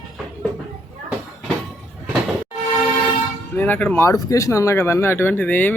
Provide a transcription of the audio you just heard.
నేను అక్కడ మాడిఫికేషన్ అన్నా కదండి, అటువంటిది ఏమి.